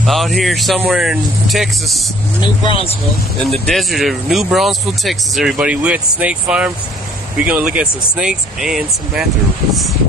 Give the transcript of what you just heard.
Out here somewhere in Texas. New Braunfels. In the desert of New Braunfels, Texas, everybody. We're at the snake farm. We're going to look at some snakes and some bathrooms.